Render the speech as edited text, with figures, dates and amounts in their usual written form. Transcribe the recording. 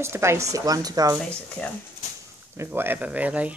Just a basic one to go. Basic, yeah. With whatever, really.